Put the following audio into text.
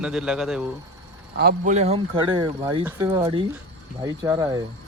देर लगा था वो? आप बोले हम खड़े हैं, भाई से गाड़ी भाईचारा है.